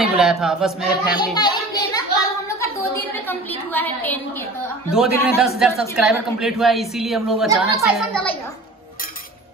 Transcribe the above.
नहीं बुलाया था, बस मेरे फैमिली। हम लोग का 2 दिन में कंप्लीट हुआ है 10K, तो 2 दिन में 10,000 सब्सक्राइबर कंप्लीट हुआ है, इसीलिए हम लोग अचानक से।